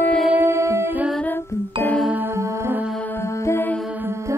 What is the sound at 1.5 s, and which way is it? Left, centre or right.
Music, left.